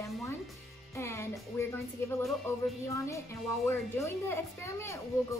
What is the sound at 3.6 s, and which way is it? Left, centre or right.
A woman's voice, centre.